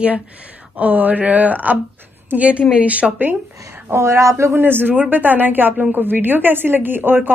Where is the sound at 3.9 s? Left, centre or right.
Right.